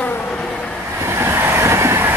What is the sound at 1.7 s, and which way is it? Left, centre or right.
Train, right.